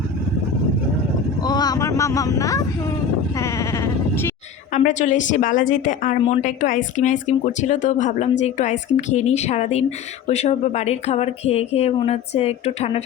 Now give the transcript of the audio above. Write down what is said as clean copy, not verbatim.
ও আমার মামাম না? হ্যাঁ ঠিক। আমরা চলে এসেছি বালাজিতে, আর মনটা একটু ice cream ice cream করছিল, তো ভাবলাম যে একটু আইসক্রিম খেয়ে নিই। সারাদিন ওইসব বাড়ির খাবার খেয়ে খেয়ে মনে হচ্ছে একটু ঠান্ডা।